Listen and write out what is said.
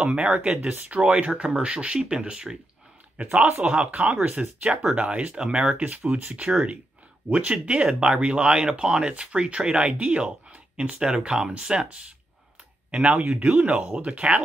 America destroyed her commercial sheep industry. It's also how Congress has jeopardized America's food security, which it did by relying upon its free trade ideal instead of common sense. And now you do know the cattle